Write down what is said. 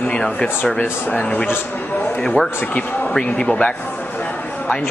Good service, and it works. It keeps bringing people back. I enjoy.